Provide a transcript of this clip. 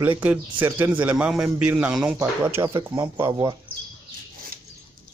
Que certains éléments, même bir n'en ont pas. Toi, tu as fait comment pour avoir?